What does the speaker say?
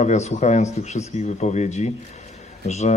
Słuchając tych wszystkich wypowiedzi, że